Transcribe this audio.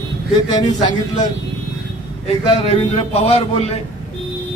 ते त्यांनी सांगितलं. एकदा रवींद्र पवार बोलले.